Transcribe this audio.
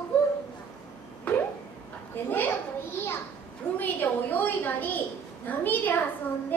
でね、海で泳いだり波で遊んで。